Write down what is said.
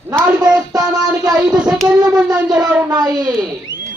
నాలుగో స్థానానికి 5 సెకండ్లు ముందంజలో ఉన్నాయి.